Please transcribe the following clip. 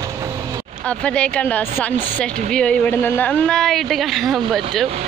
അപ്പോൾ ദേ കണ്ടോ, sunset view ഇവിടുന്ന് നന്നായിട്ട് കാണാൻ പറ്റും.